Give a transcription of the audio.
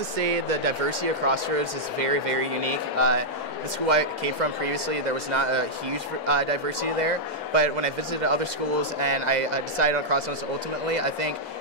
To say the diversity of Crossroads is very, very unique. The school I came from previously, there was not a huge diversity there, but when I visited other schools and I decided on Crossroads ultimately, I think